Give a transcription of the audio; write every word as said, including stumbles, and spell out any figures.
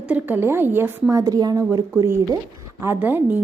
கொடுத்துருக்க இல்லையா எஃப் மாதிரியான ஒரு குறியீடு, அதை நீங்கள்.